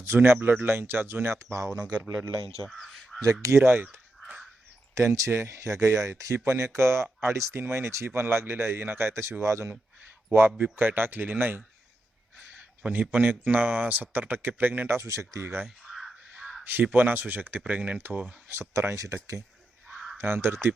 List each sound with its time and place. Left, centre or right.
0.0 s speech: right
2.6 s crow: centre
3.4 s speech: right
4.9 s speech: right
9.4 s speech: right
10.6 s speech: right
15.0 s speech: right
15.6 s a sound: centre
16.6 s speech: right
18.6 s speech: right
19.9 s a sound: centre
20.1 s speech: right